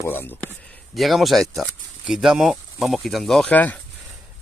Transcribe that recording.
podando. Llegamos a esta, quitamos, vamos quitando hojas.